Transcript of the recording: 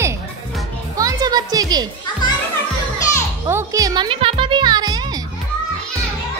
कौन से बच्चे के? हमारे बच्चों के। Okay, mummy papa भी आ रहे हैं।